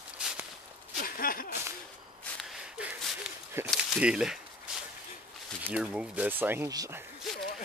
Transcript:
T'es là. Vieux move de singe.